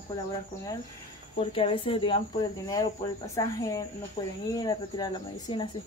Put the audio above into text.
Colaborar con él, porque a veces, digamos, por el dinero, por el pasaje, no pueden ir a retirar la medicina. Así.